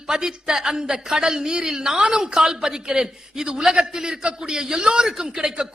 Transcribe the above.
பதித்த அந்த கடல் நீரில் நானும் கால் பதிக்கிறேன். இது உலகத்தில் இருக்கக்கூடிய எல்லோருக்கும் கிடைக்க.